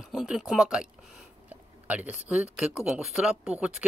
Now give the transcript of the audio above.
本当に細かい、あれです。それで結構このストラップをこれつけ